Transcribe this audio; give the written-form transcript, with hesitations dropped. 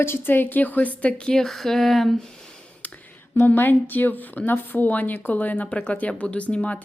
Хочеться якихось таких моментів на фоні, коли, наприклад, я буду знімати.